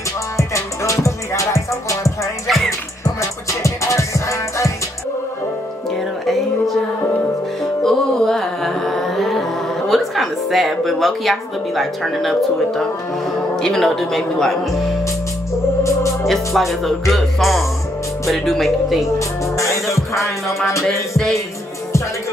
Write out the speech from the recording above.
Ghetto Angels. Ooh, ah. Well, it's kind of sad, but low-key, I still be like turning up to it though. Even though it do make me like, it's like it's a good song, but it do make you think. I end up crying on my best days.